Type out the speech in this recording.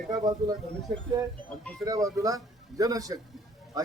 एका बाजूला धनशक्ती आहे आणि दुसऱ्या बाजूला जनशक्ती.